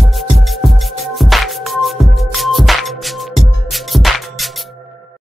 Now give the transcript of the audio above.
(no speech)